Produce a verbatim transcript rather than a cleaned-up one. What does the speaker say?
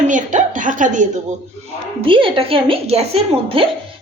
আমি একটা ঢাকা দিয়ে দেবো। দিয়ে এটাকে আমি গ্যাসের মধ্যে।